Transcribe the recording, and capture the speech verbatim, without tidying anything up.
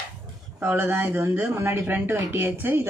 அவ்வளோதான். இது வந்து முன்னாடி ஃப்ரண்ட்டும் வெட்டியாச்சு. இது.